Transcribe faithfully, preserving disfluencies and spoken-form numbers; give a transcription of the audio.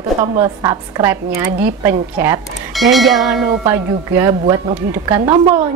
Itu tombol subscribe-nya dipencet, dan jangan lupa juga buat menghidupkan tombol.